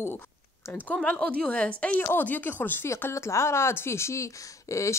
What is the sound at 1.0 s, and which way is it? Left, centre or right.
Speech, left.